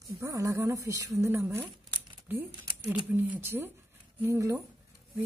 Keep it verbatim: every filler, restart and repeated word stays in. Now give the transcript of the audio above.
இப்போ அழகான ஃபிஷ் வந்து நம்ம இப்படி ரெடி பண்ணியாச்சு. நீங்களும்.